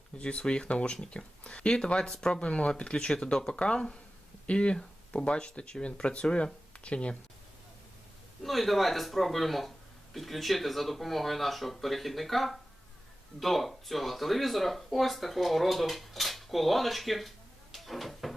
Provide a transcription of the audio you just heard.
Зі своїх навушників. І давайте спробуємо його підключити до ПК і побачити, чи він працює, чи ні. Ну і давайте спробуємо підключити за допомогою нашого перехідника до цього телевізора ось такого роду колоночки.